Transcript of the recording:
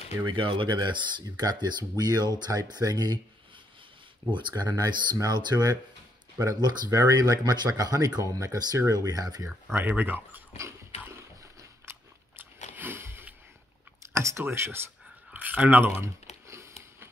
Here we go. Look at this. You've got this wheel type thingy. Oh, it's got a nice smell to it, but it looks very much like a honeycomb, like a cereal we have here. All right, here we go. That's delicious. Another one.